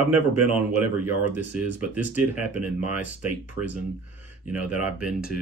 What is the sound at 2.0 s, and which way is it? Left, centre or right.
Speech, centre.